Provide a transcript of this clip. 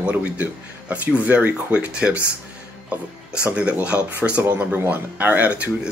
What do we do? A few very quick tips of something that will help. First of all, number one, our attitude is